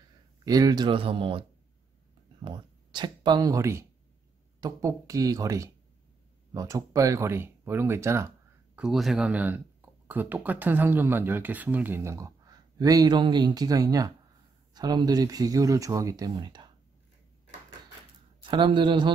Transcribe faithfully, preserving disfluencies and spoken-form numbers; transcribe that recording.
예를 들어서 뭐, 뭐 책방 거리, 떡볶이 거리, 뭐 족발 거리 뭐 이런 거 있잖아. 그곳에 가면 그 똑같은 상점만 열 개, 스무 개 있는 거. 왜 이런 게 인기가 있냐? 사람들이 비교를 좋아하기 때문이다. 사람들은.